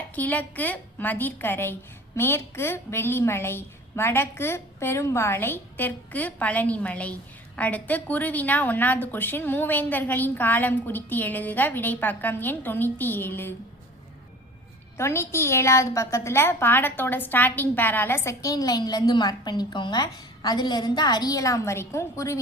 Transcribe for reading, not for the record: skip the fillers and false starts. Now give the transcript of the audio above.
கிழக்கு மதிர்கரை, மேற்கு வெள்ளிமலை, வடக்கு பெரும்பாலை, தெற்கு பழனிமலை. அடுத்து குருவினா ஒன்றாவது கொஷின், மூவேந்தர்களின் காலம் குறித்து எழுதுக. விடை பக்கம் எண் 97. 97வது பக்கத்தில் பாடத்தோட ஸ்டார்டிங் பேரால செகண்ட் லைன்லேருந்து மார்க் பண்ணிக்கோங்க. அதிலிருந்து அறியலாம் வரைக்கும். குருவி.